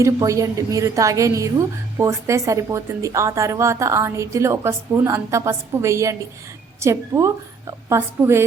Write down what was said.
పోయండి. మీరు తాగే నీరు పోస్తే సరిపోతుంది. ఆ తర్వాత ఆ నీటిలో ఒక స్పూన్ అంత పసుపు వేయండి. చెప్పు పసుపు.